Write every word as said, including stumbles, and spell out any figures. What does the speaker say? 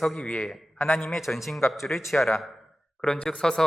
서기 위해 하나님의 전신갑주를 취하라. 그런즉 서서.